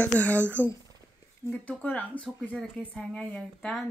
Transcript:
Gitokko rang·sokgija dake saenga ia gita.